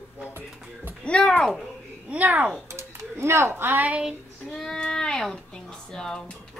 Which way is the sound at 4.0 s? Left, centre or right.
Centre.